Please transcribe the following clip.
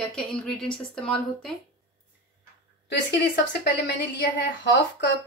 क्या क्या इंग्रेडिएंट्स इस्तेमाल होते हैं। तो इसके लिए सबसे पहले मैंने लिया है हाफ कप।